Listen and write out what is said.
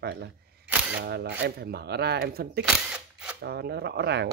Phải là em phải mở ra em phân tích cho nó rõ ràng.